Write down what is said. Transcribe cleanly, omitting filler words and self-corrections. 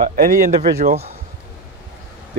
Any individual.